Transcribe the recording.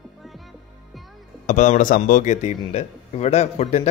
അപ്പോൾ നമ്മുടെ സംഭവമൊക്കെ എത്തിയിട്ടുണ്ട്. ഇവിടെ ഫുഡിന്റെ